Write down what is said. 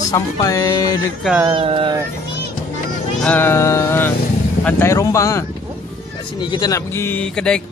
Sampai dekat Pantai Rombang lah. Kat sini kita nak pergi kedai.